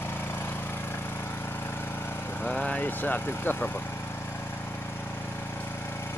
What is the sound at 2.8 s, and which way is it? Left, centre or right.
Speech, left.